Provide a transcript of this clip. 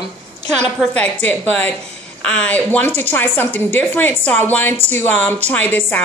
kind of perfect it, but I wanted to try something different, so I wanted to try this out.